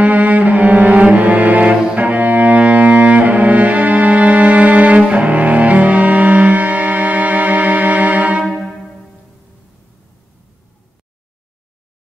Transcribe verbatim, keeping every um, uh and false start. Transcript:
(no speech)